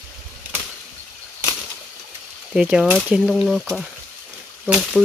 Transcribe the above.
Để cho trên đông nó có đông.